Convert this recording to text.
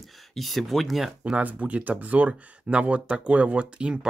И сегодня у нас будет обзор на вот такой вот импорт.